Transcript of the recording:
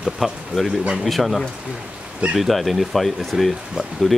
The pup, very big one. Which one? The breeder identified yesterday, but today.